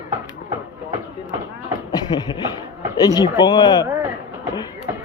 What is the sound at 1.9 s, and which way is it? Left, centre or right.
Beatboxing, centre.